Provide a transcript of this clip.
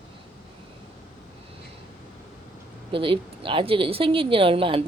그래서 아직 생긴 지는 얼마 안.